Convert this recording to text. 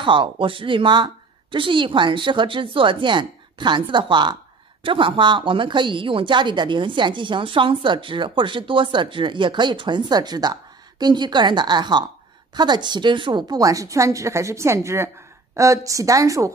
好，我是瑞妈。这是一款适合制作件毯子的花。这款花我们可以用家里的零线进行双色织，或者是多色织，也可以纯色织的，根据个人的爱好。它的起针数，不管是圈织还是片织，起单数。